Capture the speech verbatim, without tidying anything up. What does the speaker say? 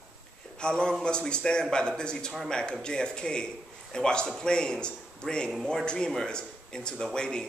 How long must we stand by the busy tarmac of J F K and watch the planes bring more dreamers into the waiting